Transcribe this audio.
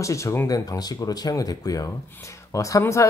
적용된 방식으로 채용이 됐고요. 3, 4